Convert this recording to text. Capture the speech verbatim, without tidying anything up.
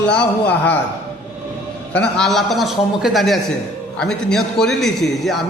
আল্লাহু আহাদ, কারণ আল্লাহ তো আমার সম্মুখে দাঁড়িয়ে আছে। আমি তো নিয়ত করে নিয়েছি যে আমি।